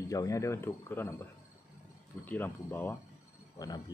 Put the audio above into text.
Hijaunya dia untuk keran apa? Putih lampu bawah, warna biru.